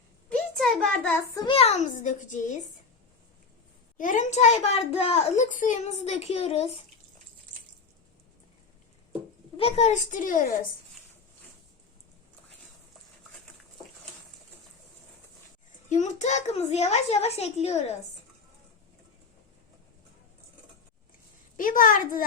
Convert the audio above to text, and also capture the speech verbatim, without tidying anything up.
Bir çay bardağı sıvı yağımızı dökeceğiz. Yarım çay bardağı ılık suyumuzu döküyoruz. Ve karıştırıyoruz. Yumurta akımızı yavaş yavaş ekliyoruz. Bir bardağı